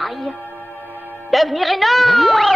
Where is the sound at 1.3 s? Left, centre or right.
Centre.